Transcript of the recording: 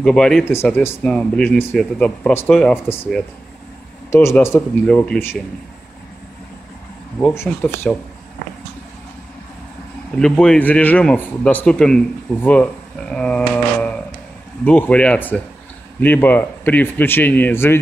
Габариты, соответственно, ближний свет. Это простой автосвет. Тоже доступен для выключения. В общем-то, все. Любой из режимов доступен в двух вариациях. Либо при включении, заведении.